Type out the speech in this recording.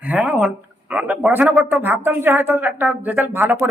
হ্যাঁ, পড়াশোনা করতো, ভাবতাম যে হয়তো একটা রেজাল্ট ভালো করবে।